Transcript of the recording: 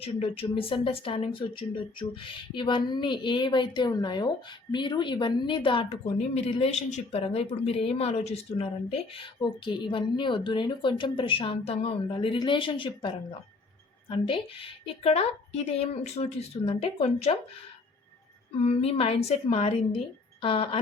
వచ్చుండొచ్చు, misunderstandings వచ్చుండొచ్చు. ఇవన్నీ ఏవైతే ఉన్నాయో మీరు ఇవన్నీ దాటుకొని మీ రిలేషన్షిప్ పరంగా ఇప్పుడు మీరు ఏం ఆలోచిస్తున్నారంటే, ఓకే, ఇవన్నీ వద్దు, నేను కొంచెం ప్రశాంతంగా ఉండాలి రిలేషన్షిప్ పరంగా. అంటే ఇక్కడ ఇది ఏం సూచిస్తుందంటే కొంచెం మీ మైండ్ సెట్ మారింది.